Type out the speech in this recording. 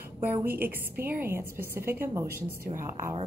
where we experience specific emotions throughout our